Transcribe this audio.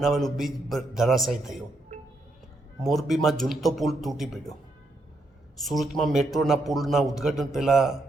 બનાવેલું બ્રિજ ધરાશાયી થયો. મોરબીમાં ઝૂલતો પુલ તૂટી પડ્યો. સુરતમાં મેટ્રોના પુલના ઉદ્ઘાટન પહેલાં.